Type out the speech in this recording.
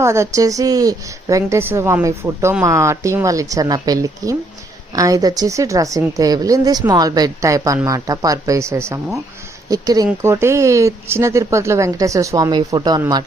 అది వచ్చేసి వెంకటేశ్వర స్వామి ఫోటో మా టీం వాళ్ళు ఇచ్చారు నా పెళ్ళికి. ఇది వచ్చేసి డ్రెస్సింగ్ టేబుల్, ఇది small bed type అనమాట, పర్పస్ వేసాము. ఇక్కడ ఇంకోటి చిన్న తిరుపతిలో వెంకటేశ్వర స్వామి ఫోటో అనమాట.